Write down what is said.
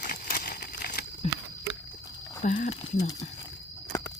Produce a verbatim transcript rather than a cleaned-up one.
ป้าดพี่น้อง